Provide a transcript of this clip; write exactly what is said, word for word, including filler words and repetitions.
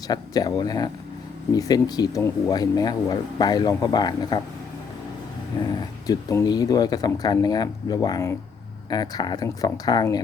ชัดแจ๋วนะฮะ มีเส้นขีดตรงหัวเห็นไหมหัวปลายรองพระบาทนะครับ จุดตรงนี้ด้วยก็สำคัญนะครับ ระหว่าง ขาทั้งสองข้างเนี่ย